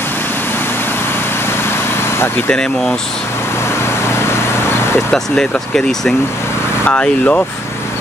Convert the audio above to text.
Aquí tenemos estas letras que dicen I love.